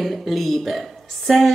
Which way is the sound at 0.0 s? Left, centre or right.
Centre.